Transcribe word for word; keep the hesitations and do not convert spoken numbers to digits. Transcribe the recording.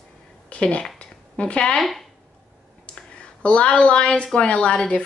Connect. Okay? A lot of lines going a lot of different